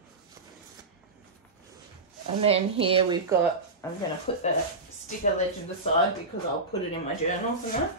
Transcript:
And then here we've got, I'm going to put the sticker legend aside because I'll put it in my journal somewhere.